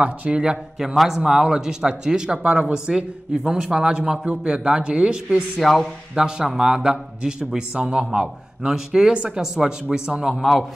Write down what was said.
Compartilha, que é mais uma aula de estatística para você e vamos falar de uma propriedade especial da chamada distribuição normal. Não esqueça que a sua distribuição normal